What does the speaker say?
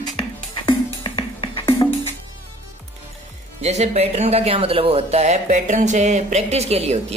जैसे पैटर्न का क्या मतलब होता है, पैटर्न से प्रैक्टिस के लिए होती है।